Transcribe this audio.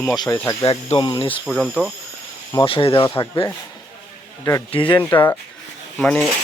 মশারি থাকবে, একদম নিচ পর্যন্ত মশারি দেওয়া থাকবে। এটার ডিজাইনটা মানে।